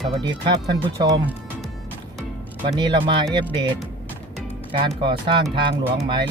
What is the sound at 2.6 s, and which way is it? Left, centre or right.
Speech, centre.